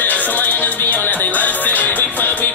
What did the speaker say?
So my youngins be on that, they love it. We put up, we.